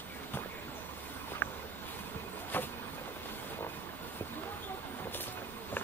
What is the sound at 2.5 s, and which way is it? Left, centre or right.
Vehicle, left.